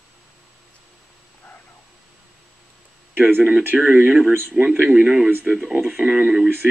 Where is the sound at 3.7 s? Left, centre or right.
Right.